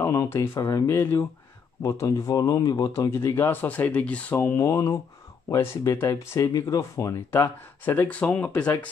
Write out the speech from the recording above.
Não tem infravermelho, botão de volume, botão de ligar, só saída de som mono, USB Type-C e microfone, tá? Saída de som, apesar que